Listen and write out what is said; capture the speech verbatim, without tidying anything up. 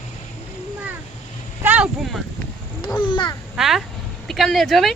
કાવ ભૂમા? હા, તીકમને જોવે.